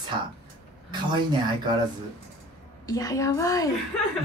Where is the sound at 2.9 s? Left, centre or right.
Centre.